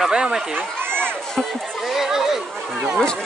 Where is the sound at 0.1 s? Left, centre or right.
Centre.